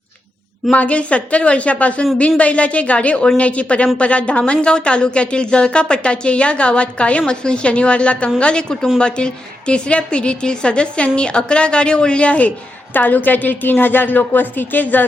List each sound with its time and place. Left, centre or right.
0.7 s speech: left
12.9 s a woman's voice: left